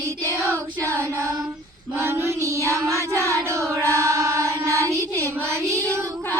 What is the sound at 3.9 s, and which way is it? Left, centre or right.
Music, right.